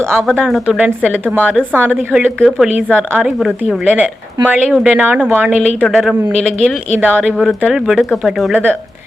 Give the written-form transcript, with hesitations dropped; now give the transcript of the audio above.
அவதானத்துடன் செலுத்துமாறு சாரதிகளுக்கு போலீசார் அறிவுறுத்தியுள்ளனர். மழையுடனான வானிலை தொடரும் நிலையில் இந்த அறிவுறுத்தல் விடுக்கப்பட்டுள்ளது.